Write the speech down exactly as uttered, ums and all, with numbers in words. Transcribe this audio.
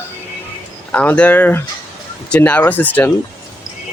আমাদের যে nervous system.